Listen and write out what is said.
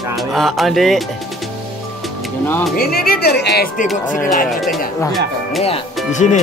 Ade. Ini dia dari SD buat sini lagi katanya. Iya. Di sini.